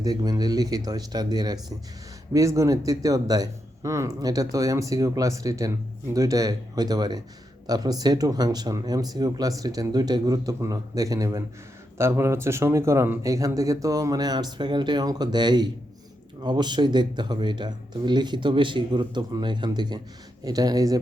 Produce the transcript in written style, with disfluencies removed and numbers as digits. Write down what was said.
দেখবেন যে লিখিত স্টার দিয়ে রাখছি। বীজগণিত তৃতীয় অধ্যায়, এটা তো MCQ plus written দুইটাই হইতে পারে। তারপর সেট ও function MCQ plus written দুইটাই গুরুত্বপূর্ণ, দেখে নেবেন। তারপরে হচ্ছে সমীকরণ, এখান থেকে তো মানে আর্টস ফ্যাকাল্টি অঙ্ক দেয়ই, অবশ্যই দেখতে হবে এটা, তবে লিখিত বেশি গুরুত্বপূর্ণ এখান থেকে। এটা এই যে।